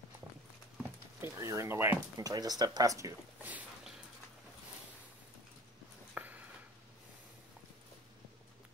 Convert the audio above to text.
Peter, you're in the way. I'm trying to step past you.